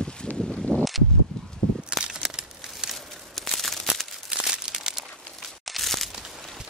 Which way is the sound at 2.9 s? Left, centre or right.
Centre.